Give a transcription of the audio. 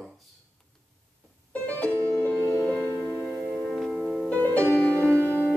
Cross.